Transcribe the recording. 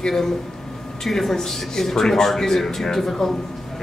Get them two different, is it too much, pretty hard to do, is it too yeah. difficult?